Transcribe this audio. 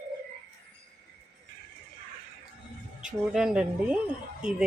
చూడండి, ఇది.